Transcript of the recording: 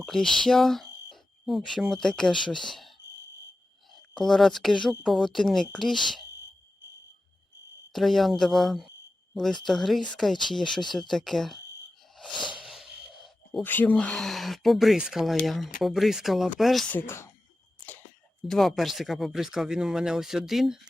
Кліща. В общем, отаке щось. Колорадський жук, павутинний кліщ, трояндова листогризка чи є щось отаке. В общем, побризкала я. Побризкала персик. Два персика побризкала, він у мене ось один.